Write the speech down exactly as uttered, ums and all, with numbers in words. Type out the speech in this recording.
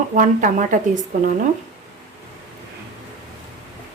One టమాటా తీసుకున్నాను.